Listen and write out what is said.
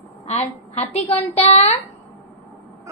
আর হাতি কোনটা?